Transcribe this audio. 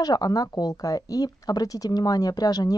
Она колкая. И обратите внимание, пряжа не